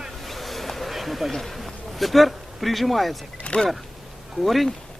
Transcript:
Отак, да. Тепер прижимається вверх корінь.